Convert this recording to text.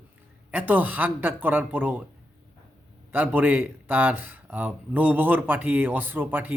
এত হাঁক ডাক করার পরও, তারপরে তার নৌবহর পাঠিয়ে, অস্ত্র পাঠিয়ে।